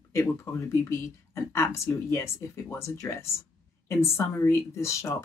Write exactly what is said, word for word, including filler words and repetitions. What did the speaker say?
It would probably be an absolute yes if it was a dress. In summary, this shop